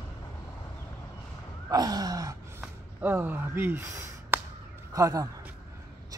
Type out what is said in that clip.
20 खत्म।